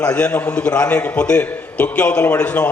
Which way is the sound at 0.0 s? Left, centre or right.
Left.